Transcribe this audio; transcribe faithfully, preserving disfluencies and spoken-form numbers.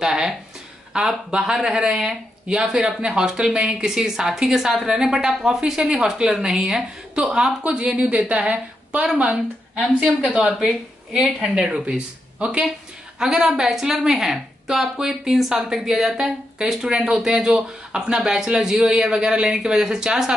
है। आप बाहर रह रहे हैं या फिर अपने हॉस्टल में ही किसी साथी के साथ रह रहे हैं, बट आप ऑफिशियली हॉस्टलर नहीं है, तो आपको जे एन यू देता है per month M C M के तौर पे eight hundred rupees. Okay, अगर आप बैचलर में हैं तो आपको ये तीन साल तक दिया जाता है। कई स्टूडेंट होते हैं जो अपना bachelor zero year वगैरह लेने की वजह से चार साल।